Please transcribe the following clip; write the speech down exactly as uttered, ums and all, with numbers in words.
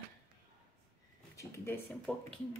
Tinha que descer um pouquinho.